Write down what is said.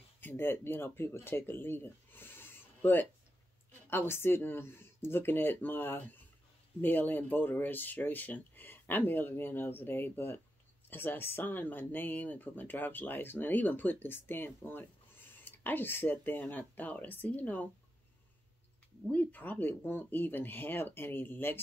And that, you know, people take or leave it. But I was sitting looking at my mail-in voter registration. I mailed it in the other day, but as I signed my name and put my driver's license and even put the stamp on it, I just sat there and I thought, I said, you know, we probably won't even have an election.